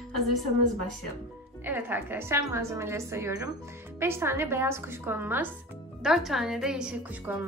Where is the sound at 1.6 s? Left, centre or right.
Centre.